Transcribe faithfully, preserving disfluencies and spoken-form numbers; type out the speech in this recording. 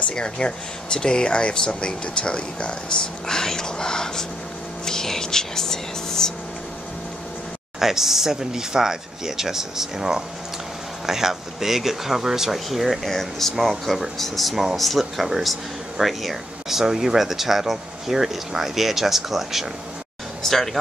Aaron here. Today I have something to tell you guys. I love V H S's. I have seventy-five V H S's in all. I have the big covers right here and the small covers, the small slip covers right here. So you read the title. Here is my V H S collection. Starting